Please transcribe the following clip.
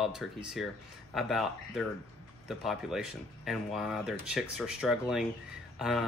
Turkeys here about the population and why their chicks are struggling.